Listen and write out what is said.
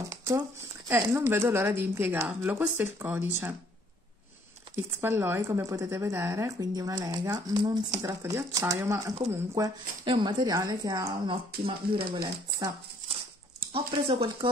E non vedo l'ora di impiegarlo. Questo è il codice Xpalloy, come potete vedere, quindi è una lega, non si tratta di acciaio, ma comunque è un materiale che ha un'ottima durevolezza. Ho preso qualcosa.